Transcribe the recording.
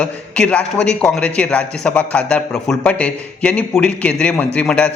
की राष्ट्रवादी काँग्रेसचे राज्यसभा खासदार प्रफुल्ल पटेल यांनी पुढील केंद्रीय मंत्रिमंडळाचा.